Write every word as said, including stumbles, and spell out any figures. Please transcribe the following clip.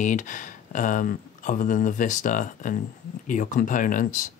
Need um, other than the Vista and your components.